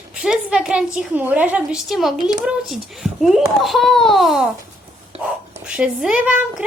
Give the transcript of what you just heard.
Przyzwę kręci chmurę, żebyście mogli wrócić. Łoho! Przyzywam.